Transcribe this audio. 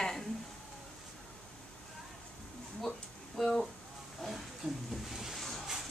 Well.